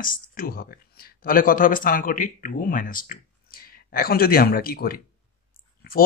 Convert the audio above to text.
2 হবে। তাহলে কত হবে স্থানাঙ্কটি? 2 -2। এখন যদি আমরা কি করি, 4।